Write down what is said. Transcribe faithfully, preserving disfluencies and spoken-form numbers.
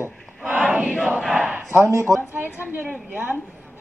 삶이 고... 사회 참여를 위한.